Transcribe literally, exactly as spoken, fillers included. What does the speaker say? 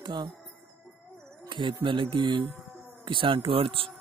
तो खेत में लगी हुई किसान टॉर्च।